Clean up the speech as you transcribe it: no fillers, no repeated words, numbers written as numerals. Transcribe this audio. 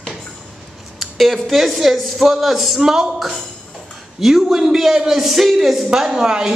If this is full of smoke, you wouldn't be able to see this button right